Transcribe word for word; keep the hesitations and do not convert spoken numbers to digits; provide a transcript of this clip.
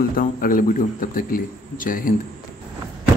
मिलता हूँ अगले वीडियो में, तब तक के लिए जय हिंद।